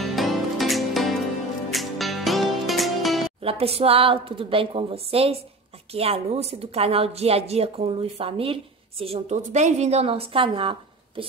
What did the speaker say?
Olá pessoal, tudo bem com vocês? Aqui é a Lúcia do canal Dia a Dia com Lu e Família. Sejam todos bem-vindos ao nosso canal.